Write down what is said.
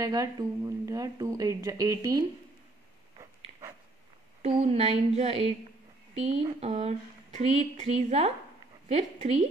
जाएगा 2 1 जा 2 8 जा 18, 2 9 जा 18 और 3 3 जा फिर 3।